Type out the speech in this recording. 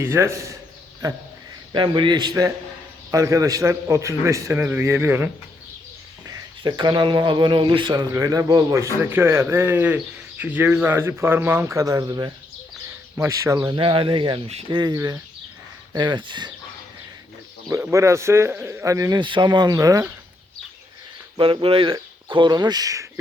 Yiyeceğiz. Heh. Ben buraya işte arkadaşlar 35 senedir geliyorum. İşte kanalıma abone olursanız böyle bol bol size köy hayatı. Ey, şu ceviz ağacı parmağım kadardı be. Maşallah ne hale gelmiş. Ey be. Evet. Burası Ali'nin samanlığı. Burayı da korumuş.